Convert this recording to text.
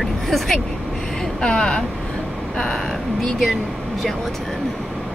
It's like vegan gelatin.